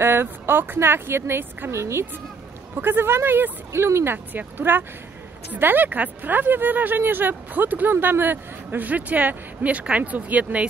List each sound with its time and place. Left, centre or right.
0.0 s speech: right
2.7 s speech: right